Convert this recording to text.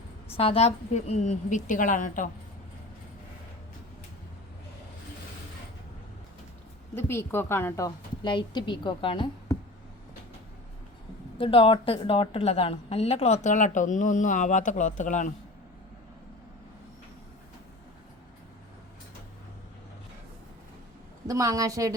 സാധാ ബിറ്റുകളാണ് കേട്ടോ. ഇത് പീക്കോക്കാണ് കേട്ടോ, ലൈറ്റ് പീക്കോക്കാണ്. ഇത് ഡോട്ടുള്ളതാണ്. നല്ല ക്ലോത്തുകളാട്ടോ, ഒന്നും ഒന്നും ആവാത്ത ക്ലോത്തുകളാണ്. ഇത് മാങ്ങാ ഷെയ്ഡ്.